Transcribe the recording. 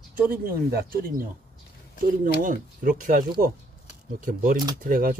조립용입니다. 조립용. 조립용은 이렇게 해가지고 이렇게 머리 밑을 해가지고.